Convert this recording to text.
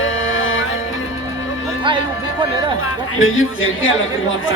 ถ่ายรูปทุกคนเลยเด้อ ได้ยินเสียงแก้แล้วคือว่า